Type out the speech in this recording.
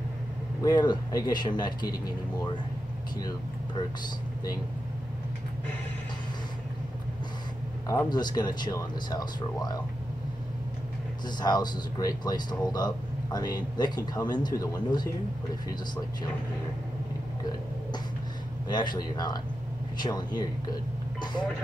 Well, I guess I'm not getting any more kill perks thing. I'm just gonna chill in this house for a while. This house is a great place to hold up. I mean, they can come in through the windows here, but if you're just like chilling here, you're good. But actually, you're not. If you're chilling here, you're good.